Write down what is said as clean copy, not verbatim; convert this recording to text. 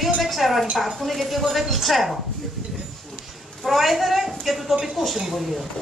Δεν ξέρω αν υπάρχουν, γιατί εγώ δεν τους ξέρω. Πρόεδρε και του τοπικού συμβουλίου.